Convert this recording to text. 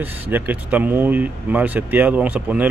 Ya que esto está muy mal seteado, vamos a poner.